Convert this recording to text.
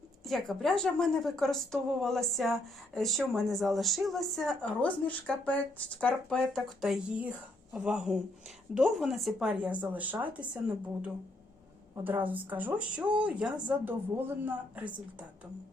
Яка пряжа в мене використовувалася, що в мене залишилося, розмір шкарпеток та їх вагу. Довго на цій парі я залишатися не буду. Одразу скажу, що я задоволена результатом.